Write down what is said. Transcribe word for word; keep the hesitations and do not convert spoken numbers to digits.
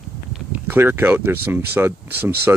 Clear coat. There's some sud, some suds.